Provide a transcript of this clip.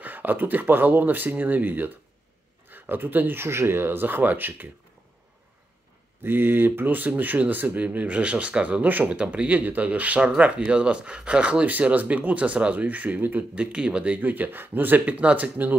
А тут их поголовно все ненавидят. А тут они чужие, захватчики. И плюс им еще и насыпали, им же рассказывали, ну что вы там приедете, шарахнете от вас, хохлы все разбегутся сразу, и все, и вы тут до Киева дойдете, ну за 15 минут.